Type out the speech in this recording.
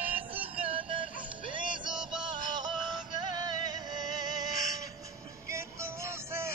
इस कदर बेजुबां हो गए कि तुमसे।